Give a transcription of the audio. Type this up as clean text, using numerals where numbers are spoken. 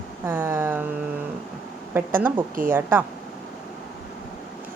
പെട്ടെന്ന് ബുക്ക് ചെയ്യുക കേട്ടോ.